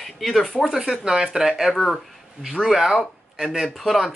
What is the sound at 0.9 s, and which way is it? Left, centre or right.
Speech, centre.